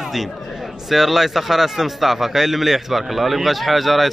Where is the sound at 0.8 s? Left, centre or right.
Centre.